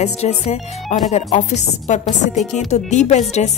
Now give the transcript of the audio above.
Best dress है और अगर ऑफिस पर्पस से देखें तो the best dress.